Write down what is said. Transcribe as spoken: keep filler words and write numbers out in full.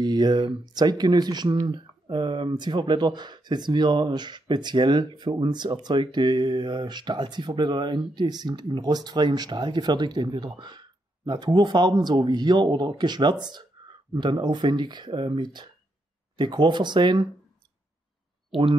Die äh, zeitgenössischen äh, Zifferblätter setzen wir speziell für uns erzeugte äh, Stahlzifferblätter ein. Die sind in rostfreiem Stahl gefertigt, entweder Naturfarben, so wie hier, oder geschwärzt und dann aufwendig äh, mit Dekor versehen. Und